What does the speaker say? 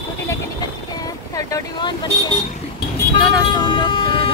Scooty लेके निकल चुके हैं और डोरेमोन बन गया। तो दोस्तों हम लोग।